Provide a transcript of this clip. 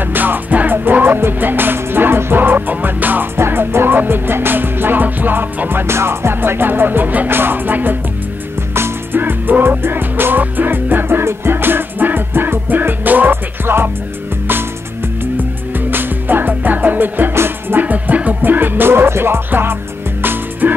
Knob. Time for me to act like a slob on my knob. Time for me to act like a slob on my knob. Time for me to act like a. Time for me to act like a psychopathic lunatic. Slob. Time for me to act like a psychopathic lunatic. Slob.